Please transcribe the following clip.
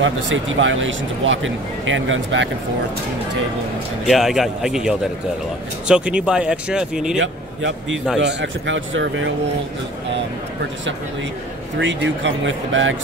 Have the safety violations of walking handguns back and forth between the table and the Yeah, I get yelled at that a lot. So can you buy extra if you need it? Yep. These Nice. The extra pouches are available to purchase separately. 3 do come with the bag.